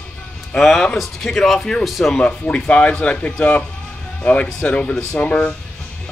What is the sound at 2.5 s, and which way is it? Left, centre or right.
Speech, left.